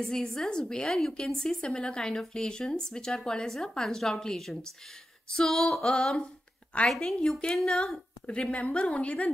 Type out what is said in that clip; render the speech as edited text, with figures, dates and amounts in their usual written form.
Diseases where you can see similar kind of lesions which are called as the punched out lesions. So I think you can remember only the